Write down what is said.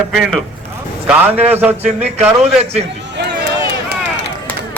చెప్పిండు. కాంగ్రెస్ వచ్చింది, కరువు తెచ్చింది.